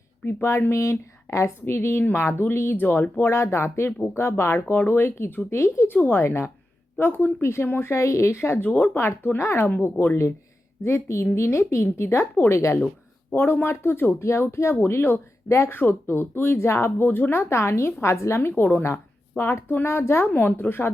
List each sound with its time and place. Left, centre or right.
0.4 s speech: left
3.3 s speech: left
8.7 s speech: centre
9.0 s speech: left
10.8 s speech: left